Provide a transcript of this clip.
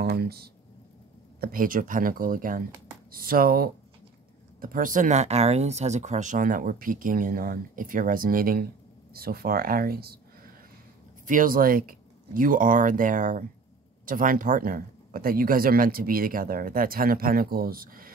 Wands, the Page of Pentacle again. So, the person that Aries has a crush on that we're peeking in on, if you're resonating so far, Aries, feels like you are their divine partner, but that you guys are meant to be together. That Ten of Pentacles.